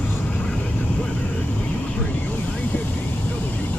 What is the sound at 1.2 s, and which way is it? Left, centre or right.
Vehicle, left.